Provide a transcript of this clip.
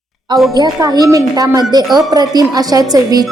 अवघ्या काही मिनिटांमध्ये अप्रतिम अशा चवीची.